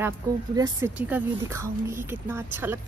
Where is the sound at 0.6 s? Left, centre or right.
Centre.